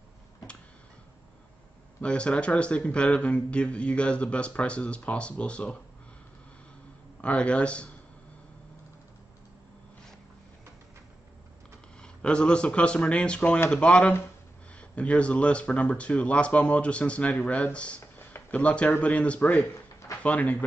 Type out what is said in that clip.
Like I said, I try to stay competitive and give you guys the best prices as possible. So, all right, guys. There's a list of customer names scrolling at the bottom. And here's the list for number 2. Last Spot Mojo, Cincinnati Reds. Good luck to everybody in this break. Fun and